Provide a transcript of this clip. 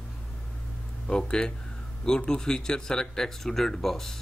Okay, go to feature, select extruded boss.